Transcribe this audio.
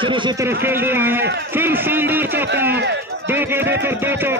दूसरी तरफ खेल दिया है, फिर शानदार चौका, दो गेंदों पर दो चौके।